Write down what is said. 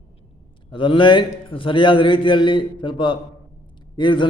ಅದನ್ನೇ ಸರಿಯಾದ ರೀತಿಯಲ್ಲಿ ಸ್ವಲ್ಪ.